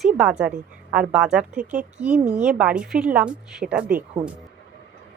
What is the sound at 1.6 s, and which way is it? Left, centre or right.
Speech, right.